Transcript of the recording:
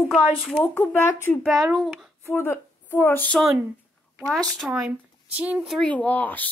Guys, welcome back to Battle for a Sun. Last time, Team 3 lost.